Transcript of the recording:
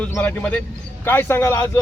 News मराठीमध्ये. काय सांगाल आज?